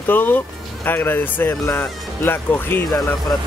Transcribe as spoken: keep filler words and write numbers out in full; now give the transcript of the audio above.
Todo, agradecer la, la acogida, la fraternidad.